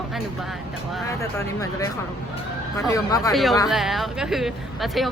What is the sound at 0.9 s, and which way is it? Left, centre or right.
Speech, centre.